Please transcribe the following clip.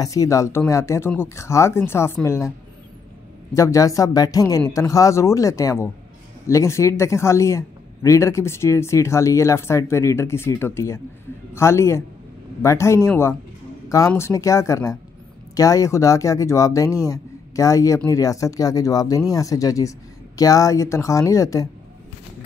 ऐसी अदालतों में आते हैं तो उनको खाक इंसाफ मिलना है। जब जज साहब बैठेंगे नहीं, तनख्वाह ज़रूर लेते हैं वो, लेकिन सीट देखें खाली है, रीडर की भी सीट खाली है, लेफ़्ट साइड पे रीडर की सीट होती है, खाली है, बैठा ही नहीं हुआ, काम उसने क्या करना है? क्या ये खुदा के आगे जवाब देनी है? क्या ये अपनी रियासत के आगे जवाब देनी है ऐसे जजेस? क्या ये तनख्वाह नहीं लेते?